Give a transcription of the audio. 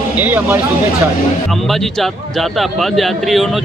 એવી અમારી શુભેચ્છા છે. અંબાજી જાતા પદયાત્રીઓનો.